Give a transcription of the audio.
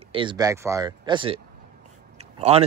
is backfire. That's it. Honestly.